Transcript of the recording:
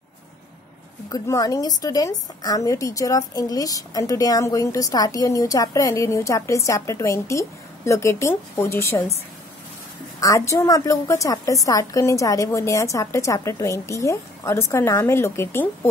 Good morning students, I am your teacher of English and today I am going to start your new chapter and your new chapter is chapter 20, locating positions. आज जो हम आप लोगों का chapter start करने जा रहे हैं वो नया चैप्टर चैप्टर 20 है और उसका नाम है लोकेटिंग।